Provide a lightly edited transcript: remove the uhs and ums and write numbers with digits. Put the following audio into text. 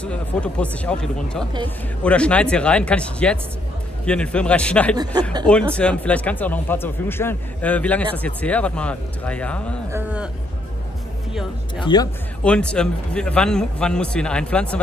Foto poste ich auch hier drunter. Okay. Oder schneid's hier rein, kann ich jetzt hier in den Film reinschneiden. Und vielleicht kannst du auch noch ein paar zur Verfügung stellen. Wie lange ist das jetzt her? Warte mal, 3 Jahre? 4, ja. 4. Und wann musst du ihn einpflanzen?